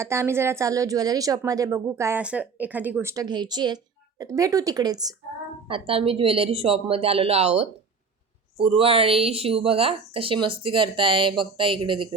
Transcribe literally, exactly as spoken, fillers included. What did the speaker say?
आता आम्ही जरा चाललो ज्वेलरी शॉपमध्ये, बघू काय असं एखादी गोष्ट घ्यायची आहे तर भेटू तिकडेच. आता आम्ही ज्वेलरी शॉपमध्ये आलेलो आहोत. पूर्वा आणि शिव बघा कसे मस्ती करताय, बघताय इकडे तिकडे.